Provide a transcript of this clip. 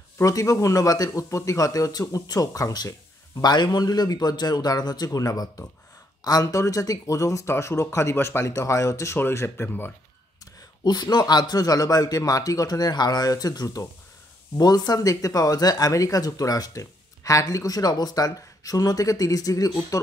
প্রতিভ ঘূর্ণবাতের উৎপত্তি ঘটে হচ্ছে উচ্চ অক্ষাংশে। বায়ুমণ্ডলীয় বিপর্যয়ের উদাহরণ হচ্ছে ঘূর্ণাবর্ত। আন্তর্জাতিক ওজোন স্তর সুরক্ষা দিবস পালিত হয় হচ্ছে 16ই সেপ্টেম্বর। উষ্ণ আর্দ্র জলবায়ুতে মাটি গঠনের হার হয় হচ্ছে দ্রুত। বোলসান দেখতে পাওয়া যায় আমেরিকা যুক্তরাষ্ট্রে। হ্যাডলি কোষের অবস্থান 0 থেকে 30 ডিগ্রি উত্তর।